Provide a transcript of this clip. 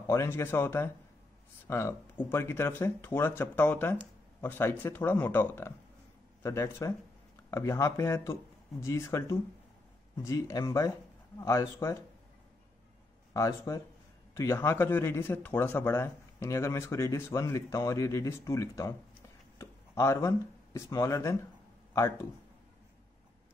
Orange कैसा होता है? ऊपर की तरफ से थोड़ा चपटा होता है और साइड से थोड़ा मोटा होता है, तो that's why. अब यहाँ पे है तो G equal to G M by R square R square. तो यहाँ का जो रेडियस है थोड़ा सा बड़ा है, यानी अगर मैं इसको रेडियस 1 लिखता हूँ और ये रेडियस 2 लिखता हूँ तो R1 smaller than R2।